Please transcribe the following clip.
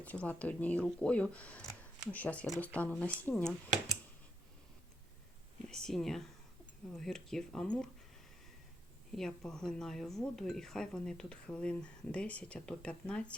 Працювати однією рукою. Ну, зараз я достану насіння. Насіння огірків Амур. Я поглинаю воду, і хай вони тут хвилин 10, а то 15.